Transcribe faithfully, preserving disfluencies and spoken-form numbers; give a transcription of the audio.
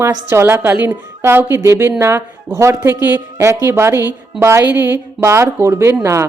মাস চলাকালীন কাউকে দেবেন না, ঘর থেকে একেবারেই বাইরে বার করবেন না।